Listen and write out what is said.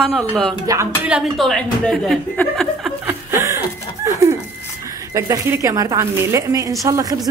الله. بدي عم تقولي مين طالعين ولادها. لك دخيلك يا مرت عمي، لقمة ان شاء الله خبز.